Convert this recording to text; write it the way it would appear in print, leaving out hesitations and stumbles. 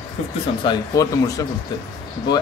Fifth sum, sorry, fourth முடிச்சிட்டோம், fifth. இப்போது.